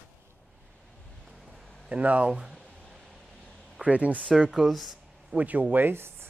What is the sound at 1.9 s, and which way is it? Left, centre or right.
Speech, right.